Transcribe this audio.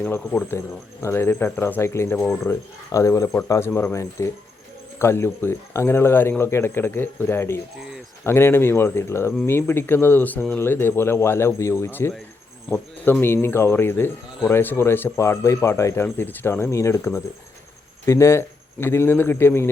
കാര്യങ്ങളൊക്കെ കൊടുത്തായിരുന്നു. അതായത് ടെട്രാസൈക്ലിന്റെ പൗഡർ, അതേപോലെ പൊട്ടാസ്യം പെർമാംഗനേറ്റ്, കല്ലുപ്പ്, അങ്ങനെയുള്ള കാര്യങ്ങളൊക്കെ ഇടയ്ക്കിടയ്ക്ക് ഒരു ആഡ് ചെയ്യും. അങ്ങനെയാണ് മീൻ വളർത്തിയിട്ടുള്ളത്. മീൻ പിടിക്കുന്ന ദിവസങ്ങളിൽ ഇതേപോലെ വല ഉപയോഗിച്ച് മൊത്തം മീനിനെ കവർ ചെയ്ത് കുറേശ്ശെ കുറേശ്ശെ പാർട്ട് ബൈ പാർട്ടായിട്ടാണ് തിരിച്ചിട്ടാണ് മീനെടുക്കുന്നത്. പിന്നെ ഇതിൽ നിന്ന് കിട്ടിയ മീൻ.